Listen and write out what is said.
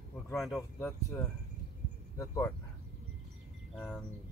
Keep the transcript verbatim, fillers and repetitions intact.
We'll grind off that, uh, that part and.